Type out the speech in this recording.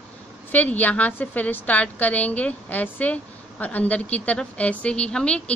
फिर यहाँ से फिर स्टार्ट करेंगे ऐसे और अंदर की तरफ ऐसे ही हम एक।